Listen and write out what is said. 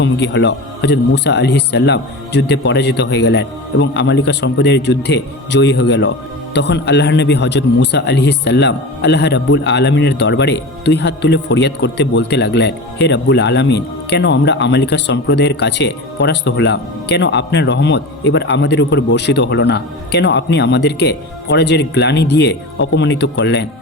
মুখোমুখি হলো। হযরত মুসা আলাইহিসসালাম যুদ্ধে পরাজিত হয়ে গেলেন এবং আমালিকা সম্প্রদায়ের যুদ্ধে জয়ী হয়ে গেল। তখন আল্লাহর নবী হযরত মুসা আলাইহিসসালাম আল্লাহ রাব্বুল আলামিনের দরবারে দুই হাত তুলে ফরিয়াদ করতে বলতে লাগলেন, হে রাব্বুল আলামিন, কেন আমরা আমালিকা সম্প্রদায়ের কাছে পরাস্ত হলাম? কেন আপনার রহমত এবার আমাদের উপর বর্ষিত হলো না? কেন আপনি আমাদেরকে পরাজয়ের গ্লানি দিয়ে অপমানিত করলেন?